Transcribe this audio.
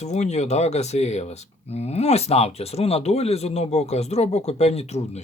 Вуньо, Дагас і Евас. Ну, ось Наутіс, руна долі з одного боку, а з другого боку певні труднощі.